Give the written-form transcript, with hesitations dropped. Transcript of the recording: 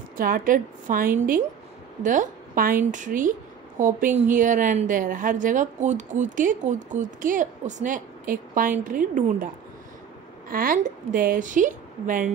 Started finding the pine tree, hopping here and there. हर जगह कूद कूद के, कूद कूद के उसने एक पाइन ट्री ढूंढा। And there she went.